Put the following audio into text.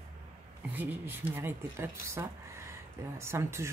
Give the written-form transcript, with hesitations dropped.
Je ne méritais pas tout ça. Ça me touche.